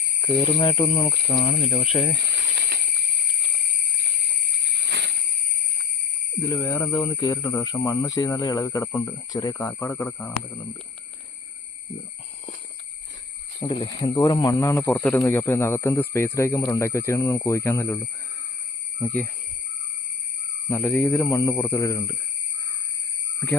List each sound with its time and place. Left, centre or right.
0.2 s speech: centre
1.5 s speech: left
2.3 s a sound: right
4.6 s cricket: right
6.4 s speech: centre
13.6 s speech: centre
20.7 s speech: centre